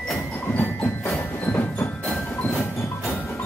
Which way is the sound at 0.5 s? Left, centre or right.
Left.